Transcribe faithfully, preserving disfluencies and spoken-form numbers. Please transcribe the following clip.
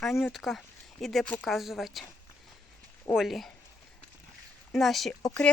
Анютка іде показувати Олі наші окресності.